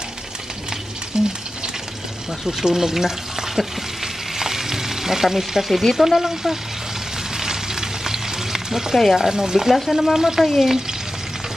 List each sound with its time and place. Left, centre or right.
1.1 s stir: right
2.4 s speech: centre
7.3 s frying: centre
9.1 s speech: centre
9.8 s speech: centre
10.1 s speech: centre
10.6 s stir: centre